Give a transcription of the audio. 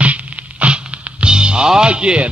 Ah, yeah.